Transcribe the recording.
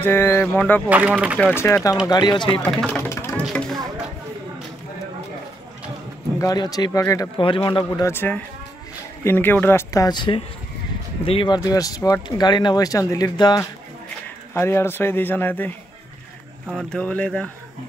ଯେ ମଣ୍ଡପ, ହରି ମଣ୍ଡପଟେ ଅଛେ। ଏଟା ଆମର ଗାଡ଼ି ଅଛେ ଏଇ ପାଖେ, ଗାଡ଼ି ଅଛେ ଏଇ ପାଖେ। ଏଟା ପ୍ରହରୀ ମଣ୍ଡପ ଗୋଟେ ଅଛେ। ଇନକେ ଗୋଟେ ରାସ୍ତା ଅଛେ, ଦେଖି ପାରୁଥିବେ ସ୍ପଟ। ଗାଡ଼ି ନେ ବସିଛନ୍ ଦିଲୀପ ଦା, ଆର୍ ଇଆଡ଼େ ଶୋଇ ଦେଇଛନ୍ ଏତେ ଆମର ଧୋବଲେ ଦା।